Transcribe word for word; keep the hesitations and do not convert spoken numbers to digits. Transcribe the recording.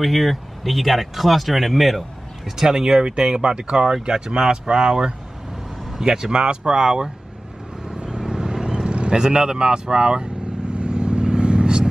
Here, then you got a cluster in the middle. It's telling you everything about the car. You got your miles per hour. You got your miles per hour. There's another miles per hour.